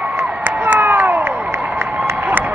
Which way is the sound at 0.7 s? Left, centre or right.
Right.